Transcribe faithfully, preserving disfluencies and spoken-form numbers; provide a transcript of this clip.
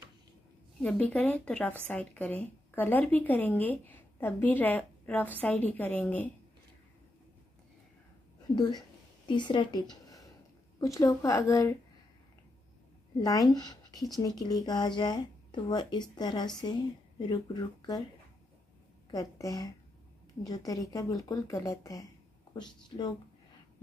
जब भी करें तो रफ साइड करें, कलर भी करेंगे तब भी रफ साइड ही करेंगे। तीसरा टिप, कुछ लोगों को अगर लाइन खींचने के लिए कहा जाए तो वह इस तरह से रुक रुक कर करते हैं, जो तरीका बिल्कुल गलत है। कुछ लोग।